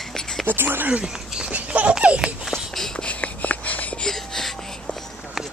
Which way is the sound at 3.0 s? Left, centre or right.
Left.